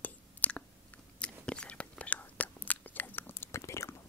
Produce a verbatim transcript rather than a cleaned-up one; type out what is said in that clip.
Присаживайтесь, пожалуйста. Сейчас подберем вам.